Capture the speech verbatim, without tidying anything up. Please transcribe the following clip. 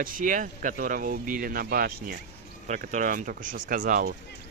Че, которого убили на башне, про которого я вам только что сказал.